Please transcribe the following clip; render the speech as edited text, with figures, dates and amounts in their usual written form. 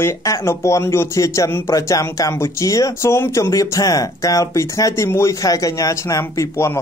អនុព័ន្ធយោធាចិនប្រចាំកម្ពុជា។ សូមជម្រាបថា កាលពីថ្ងៃទី1 ខែកញ្ញា ឆ្នាំ